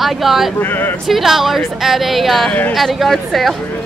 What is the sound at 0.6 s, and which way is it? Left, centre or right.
Speech, left.